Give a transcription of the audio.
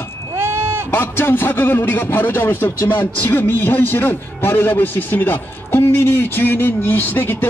막장 사극은 우리가 바로잡을 수 없지만 지금 이 현실은 바로잡을 수 있습니다. 국민이 주인인 이 시대이기 때문에.